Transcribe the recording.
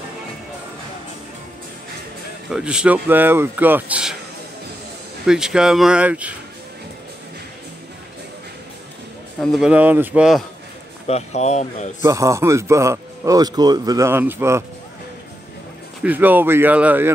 But just up there we've got Beachcomber out and the Bananas Bar. Bahamas. Bahamas Bar. I always call it Bananas Bar. It's normally yellow, you